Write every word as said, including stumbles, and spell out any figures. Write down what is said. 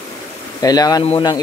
Kailangan munang